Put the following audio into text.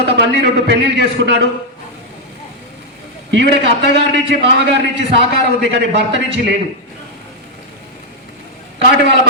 మళ్ళీ 2 పెళ్లిళ్ళు చేసుకున్నాడు. ఈవిడకి అత్తగారి నుంచి మామగారి నుంచి సహకారం ఉంది, కానీ భర్త నుంచి లేదు. కాబట్టి వాళ్ళ